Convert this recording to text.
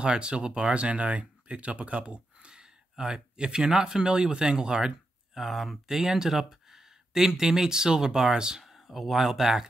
Engelhard silver bars, and I picked up a couple. If you're not familiar with Engelhard, they made silver bars a while back.